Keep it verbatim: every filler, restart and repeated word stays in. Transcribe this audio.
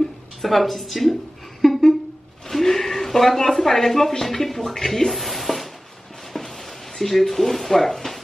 Ça fait un petit style. On va commencer par les vêtements que j'ai pris pour Chris. Si je les trouve, voilà.